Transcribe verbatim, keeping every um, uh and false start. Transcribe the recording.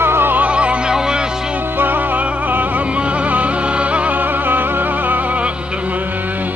Mea sub pământ, mă.